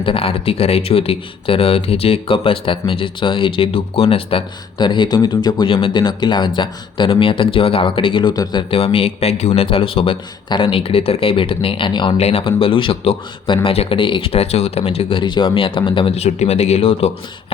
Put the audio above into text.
नंतर आरती करायची होती. तर हे जे कप असतात, म्हणजेच हे जे धूपकोन असतात, तर हे तुम्ही तुमच्या पूजेमध्ये नक्की लावत जा. तर मी आता जेव्हा गावाकडे गेलो होतो तर तेव्हा मी एक पॅक घेऊनच आलो सोबत, कारण इकडे तर काही भेटत नाही आणि ऑनलाईन आपण बोलवू शकतो, पण माझ्याकडे एक्स्ट्राचं होतं. म्हणजे घरी जेव्हा मी आता मधामध्ये सुट्टीमध्ये गेलो होतो.